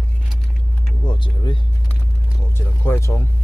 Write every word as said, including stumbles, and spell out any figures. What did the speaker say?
我有一个咧，哦，一个快充。